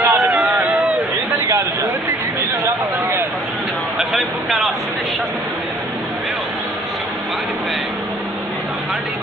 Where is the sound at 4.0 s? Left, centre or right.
Centre.